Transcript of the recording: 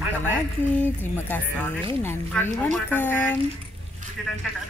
Jumpa lagi. Terima kasih. Nandri vanakkam.